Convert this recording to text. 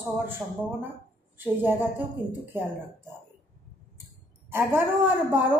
হওয়ার সম্ভাবনা, সেই জায়গাতেও কিন্তু খেয়াল রাখতে হবে। 11 আর 12।